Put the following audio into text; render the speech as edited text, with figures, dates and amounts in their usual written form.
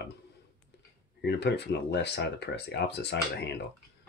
You're going to put it from the left side of the press, the opposite side of the handle.